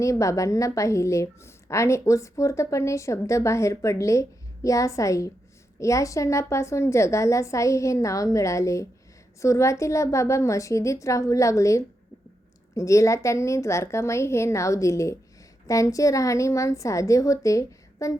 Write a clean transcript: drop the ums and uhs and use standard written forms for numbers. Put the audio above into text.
बाबांना पाहिले आणि उत्स्फूर्तपणे शब्द बाहेर पडले, "या साई." या क्षणापासून जगाला साई हे नाव मिळाले. सुरुवातीला बाबा मशिदीत राहू लागले, जिला त्यांनी द्वारकामाई हे नाव दिले. त्यांचे राहणीमान साधे होते, पण.